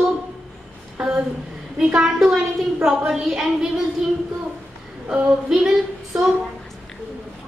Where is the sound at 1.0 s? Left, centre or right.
Centre.